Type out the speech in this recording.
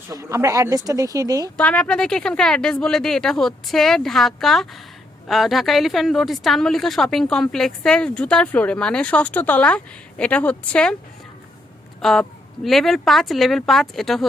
আমরা অ্যাড্রেসটা দেখিয়ে দিই। তো আমি আপনাদেরকে এখানকার অ্যাড্রেস বলে দিই। এটা হচ্ছে Dhaka Elephant Road Eastern Mallika shopping কমপ্লেক্সের জুতার ফ্লোরে, মানে ষষ্ঠ তলা। এটা হচ্ছে লেভেল 5, এটা।